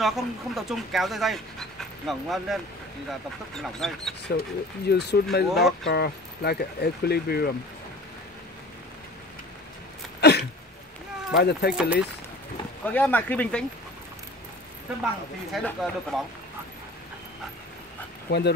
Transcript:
Nó không tập trung kéo dây dây, ngẩng lên thì là tập tức lỏng dây. So you should make the dog like an equilibrium. By the take the lead. Có nghĩa mà khi bình tĩnh, cân bằng thì sẽ được quả bóng. When the